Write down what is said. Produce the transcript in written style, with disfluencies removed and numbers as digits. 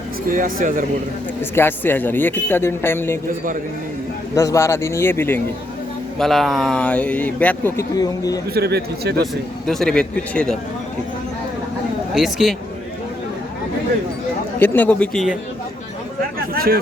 इसके 80,000 बोल रहे हैं। इसके 80,000। ये कितना दिन टाइम लेंगे? 10-12 दिन लेंगे। 10-12 दिन ये भी लेंगे। भला ये ब्यात को कितनी होंगी ये? दूसरे बेत की छः। दूसरे बेत की छः दांत, ठीक। इसकी कितने को बिकी है? छः।